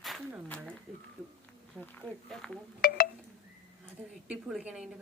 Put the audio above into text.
നമ്മൾ ഇട്ടു. ചക്ക ഇട്ടപ്പോൾ അത് വെട്ടിപ്പൊളിക്കണതിന്റെ.